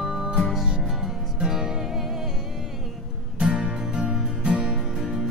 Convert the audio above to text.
Oceans.